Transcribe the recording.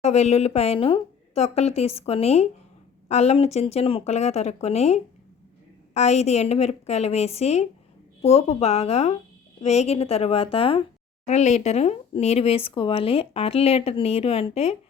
వెల్లుల్లిపాయను తొక్కలు తీసుకొని అల్లంని చిన్న చిన్న ముక్కలుగా తరుక్కొని 5 ఎండుమిరపకాయలు వేసి పోపు బాగా వేగిన తర్వాత అర లీటరు నీరు వేసుకోవాలి. అర లీటర్ నీరు అంటే.